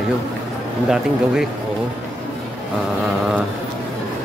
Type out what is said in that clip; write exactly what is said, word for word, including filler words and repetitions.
Yung dating gawi, oo. Ah...